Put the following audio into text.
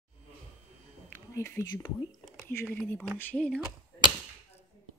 Il fait du bruit. Et je vais le débrancher là.